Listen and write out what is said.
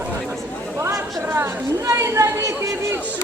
Ватра най навіки.